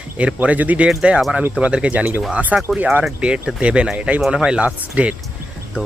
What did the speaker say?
এরপরে যদি ডেট দেয় আবার আমি তোমাদেরকে জানিয়ে দেবো। আশা করি আর ডেট দেবে না, এটাই মনে হয় লাস্ট ডেট। তো।